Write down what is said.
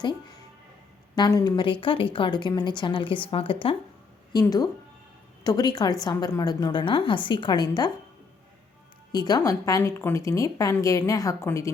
ನಾನು ನಿಮ್ಮ ರೇಖಾ, ರೇಖಾ ಅಡುಗೆ ಮನೆ ಚಾನಲ್ಗೆ ಸ್ವಾಗತ. ಇಂದು ತೊಗರಿ ಕಾಳು ಸಾಂಬಾರು ಮಾಡೋದು ನೋಡೋಣ, ಹಸಿ ಕಾಳಿಂದ. ಈಗ ಒಂದು ಪ್ಯಾನ್ ಇಟ್ಕೊಂಡಿದ್ದೀನಿ, ಪ್ಯಾನ್ಗೆ ಎಣ್ಣೆ ಹಾಕ್ಕೊಂಡಿದ್ದೀನಿ.